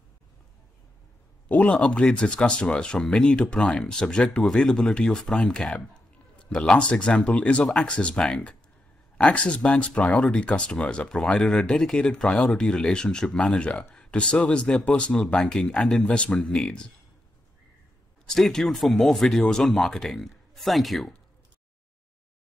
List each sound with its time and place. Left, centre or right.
1.5 s speech: centre
18.3 s speech: centre